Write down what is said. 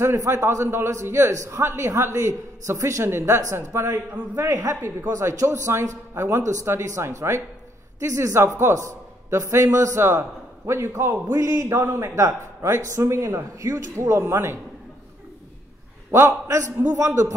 $75,000 a year is hardly, hardly sufficient in that sense. But I'm very happy because I chose science. I want to study science, right? This is, of course, the famous, what you call Willie Donald McDuck, right? Swimming in a huge pool of money. Well, let's move on to